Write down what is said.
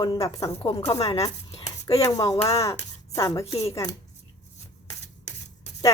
แบบสังคมเข้ามานะ ก็ยังมองว่าสามัคคีกัน